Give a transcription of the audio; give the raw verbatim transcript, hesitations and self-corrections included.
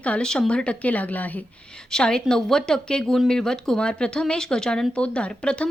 निकाल शंभर टक्के लागला आहे. शाळेत नव्वद टक्के गुण मिळवत कुमार प्रथमेश गजानन पोद्दार प्रथम.